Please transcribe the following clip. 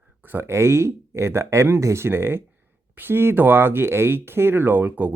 그래서 A에다 M 대신에 P 더하기 AK를 넣을 거고요.